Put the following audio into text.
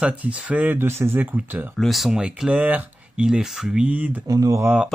Satisfait de ces écouteurs. Le son est clair, il est fluide, on n'aura